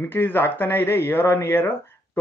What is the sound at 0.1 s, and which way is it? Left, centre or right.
Speech, left.